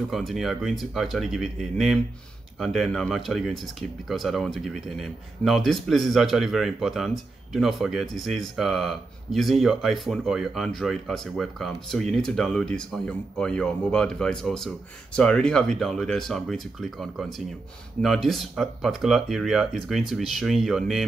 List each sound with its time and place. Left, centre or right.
0.1 s speech: centre